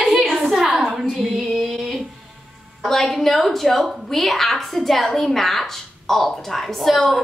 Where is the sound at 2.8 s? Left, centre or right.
Centre.